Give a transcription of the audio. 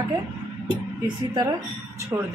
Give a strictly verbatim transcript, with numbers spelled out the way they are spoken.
के इसी तरह छोड़।